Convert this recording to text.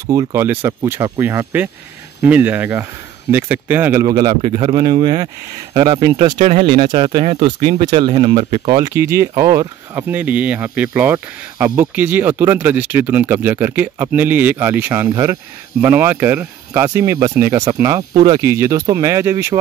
School, college सब कुछ आपको यहाँ पे मिल जाएगा। देख सकते हैं अगल बगल आपके घर बने हुए हैं। अगर आप इंटरेस्टेड हैं, लेना चाहते हैं तो स्क्रीन पे चल रहे नंबर पे कॉल कीजिए और अपने लिए यहाँ पे प्लॉट आप बुक कीजिए और तुरंत रजिस्ट्री, तुरंत कब्जा करके अपने लिए एक आलीशान घर बनवा कर काशी में बसने का सपना पूरा कीजिए। दोस्तों मैं अजय विश्वास।